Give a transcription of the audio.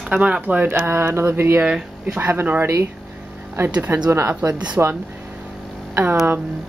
I might upload another video if I haven't already. It depends when I upload this one.